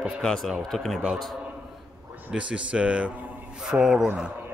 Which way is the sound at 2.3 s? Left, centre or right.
Centre.